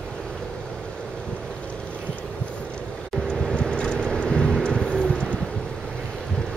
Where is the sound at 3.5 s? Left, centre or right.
Centre.